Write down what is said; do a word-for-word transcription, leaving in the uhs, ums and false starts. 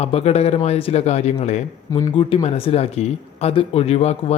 അപകടകരമായ ചില കാര്യങ്ങളെ മുൻകൂട്ടി മനസ്സിലാക്കി അത് ഒഴിവാക്കുവാൻ.